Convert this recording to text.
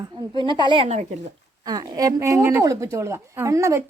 പിന്നെ തല എണ്ണ വെക്കരുത്. എങ്ങനെ? കുളിപ്പിച്ചോളുക. എണ്ണ വെച്ച്.